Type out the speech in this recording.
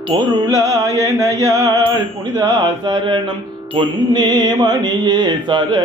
பொருளாயனையாள் புனிதா சரணம் பொன்னே மணியே சரணம்.